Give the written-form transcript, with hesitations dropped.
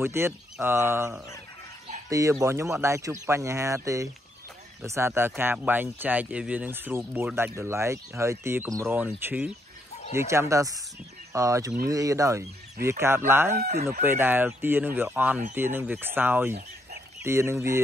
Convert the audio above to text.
មួយទៀត អឺទារបស់ខ្ញុំអត់ដែលជួបបញ្ហាទេ ដោយសារតែការបែងចែកឲ្យវានឹងស្រួលបួលដាច់ដោយឡែក ហើយទាកម្រនឹងឈឺ។ យើងចាំថាជំងឺអីក៏ដោយ វាកើតឡើងគឺនៅពេលដែលទានឹងវាអន់ ទានឹងវាខ្សោយ ទានឹងវា